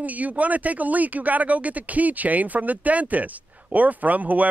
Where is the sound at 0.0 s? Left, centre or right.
Right.